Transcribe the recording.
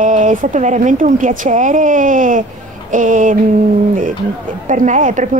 È stato veramente un piacere e per me è proprio